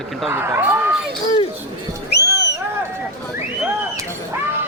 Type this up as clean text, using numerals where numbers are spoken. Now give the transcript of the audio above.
Quintal.